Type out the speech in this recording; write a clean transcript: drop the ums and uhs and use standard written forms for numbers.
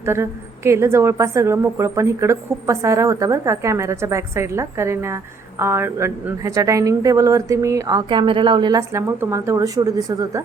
तर केलं जवळपास सगळं मोकळं, पण इकडं खूप पसारा होता बरं का कॅमेराच्या बॅक साईडला, कारण ह्याच्या डायनिंग टेबलवरती मी कॅमेरा लावलेला असल्यामुळे तुम्हाला तेवढं शूट दिसत होतं.